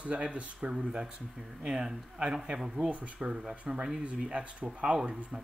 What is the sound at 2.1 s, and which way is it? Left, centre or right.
Speech, right.